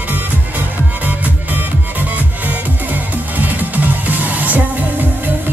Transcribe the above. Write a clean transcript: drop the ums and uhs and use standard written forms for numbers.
(no speech)